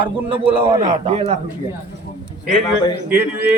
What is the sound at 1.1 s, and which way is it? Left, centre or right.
Speech, right.